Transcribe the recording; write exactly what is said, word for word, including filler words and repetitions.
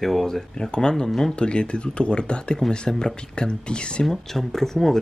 Mi raccomando, non togliete tutto, guardate come sembra piccantissimo. C'è un profumo.